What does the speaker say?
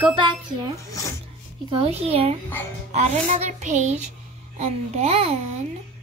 Go back here. You go here, add another page, and then